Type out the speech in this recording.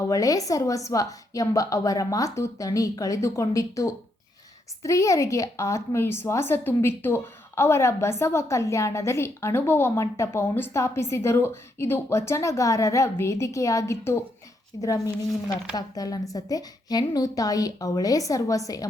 ಅವಳೇ ಸರ್ವಸ್ವ ಎಂಬ ಅವರ ಮಾತು ದನಿ ಕಳೆದುಕೊಂಡಿತ್ತು. ಸ್ತ್ರೀಯರಿಗೆ ಆತ್ಮವಿಶ್ವಾಸ ತುಂಬಿತ್ತು. ಅವರ ಬಸವ ಕಲ್ಯಾಣದಲ್ಲಿ ಅನುಭವ ಮಂಟಪವನ್ನು ಸ್ಥಾಪಿಸಿದರು. ಇದು ವಚನಗಾರರ ವೇದಿಕೆಯಾಗಿತ್ತು. ಇದರ ಮೀನಿಂಗ್ ನಿಮ್ಗೆ ಅರ್ಥ ಆಗ್ತಾ ಇಲ್ಲ ಅನಿಸುತ್ತೆ. ಹೆಣ್ಣು ತಾಯಿ ಅವಳೇ ಸರ್ವಸ್ವ.